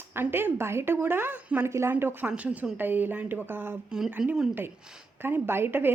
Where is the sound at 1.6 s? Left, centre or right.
Right.